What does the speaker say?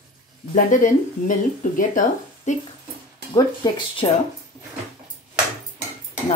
Blend it in milk to get a thick, good texture.